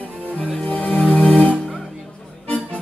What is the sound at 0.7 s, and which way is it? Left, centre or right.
Music, left.